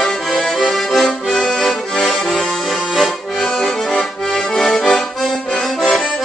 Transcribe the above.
(no speech)